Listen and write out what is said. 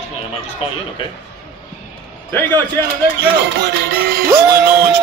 And I might just call you in, okay? There you go, Chandler. There you go. You know what it is when Orange.